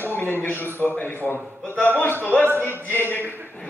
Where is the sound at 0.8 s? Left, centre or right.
Left.